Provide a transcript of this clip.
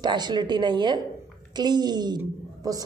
Speciality नहीं है, clean. वो।